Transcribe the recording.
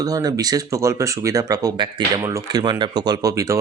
ধরনের বিশেষ প্রকল্পের সুবিধা প্রাপক ব্যক্তি, যেমন লক্ষ্মীর ভাণ্ডার প্রকল্প, বিধবা।